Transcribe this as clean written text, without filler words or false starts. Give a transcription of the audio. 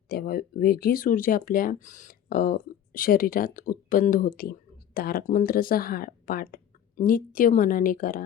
तेव्हा वेगळीच ऊर्जा आपल्या शरीरात उत्पन्न होती. तारक मंत्राचा हा पाठ नित्य मनाने करा.